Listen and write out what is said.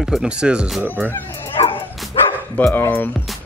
Put them scissors up, bro. But